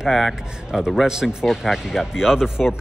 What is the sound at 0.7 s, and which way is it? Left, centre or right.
A man's voice, centre.